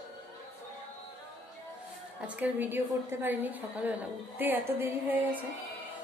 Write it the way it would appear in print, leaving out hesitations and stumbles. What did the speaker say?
আজকে ভিডিও করতে পারিনি, সকালবেলা উঠতে এত দেরি হয়ে গেছে।